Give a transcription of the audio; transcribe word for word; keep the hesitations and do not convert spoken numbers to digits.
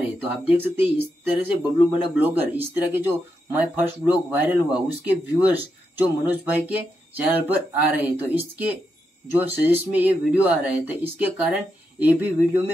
तो आप देख सकते हैं इस तरह से बबलू बना ब्लॉगर, इस तरह के जो my first blog viral हुआ उसके व्यूअर्स जो मनोज भाई के चैनल पर आ रहे हैं, तो इसके जो सजेस्ट में ये वीडियो आ रहे हैं, तो इसके कारण ये भी वीडियो में।